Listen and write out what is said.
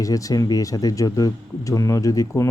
এসেছেন বিয়ে শাদীর জন্য, যদি কোনো।